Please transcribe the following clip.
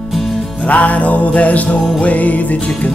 But I know there's no way that you can.